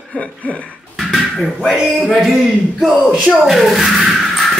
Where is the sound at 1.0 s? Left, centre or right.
Centre.